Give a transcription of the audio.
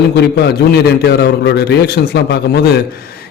குறிப்பாக ஜூனியர் என்டிஆர் அவர்களுடைய ரியாக்ஷன்ஸ்லாம் பார்க்கும்போது.